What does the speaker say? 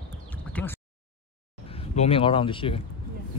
I think roaming around here.